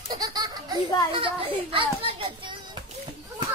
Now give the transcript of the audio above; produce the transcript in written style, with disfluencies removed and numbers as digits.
Iba, iba, iba.